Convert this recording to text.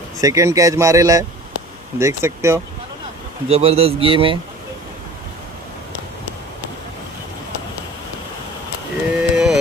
Second catch मारेला है, देख सकते हो, जबरदस्त गेम है। ये।